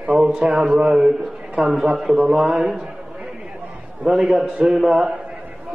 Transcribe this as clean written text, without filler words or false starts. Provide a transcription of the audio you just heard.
Old Town Road comes up to the line. We've only got Zuma.